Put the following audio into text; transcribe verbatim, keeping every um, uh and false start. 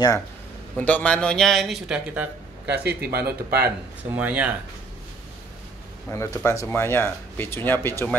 Ya, untuk manonya ini sudah kita kasih di mano depan semuanya. Mano depan semuanya. Picunya picu.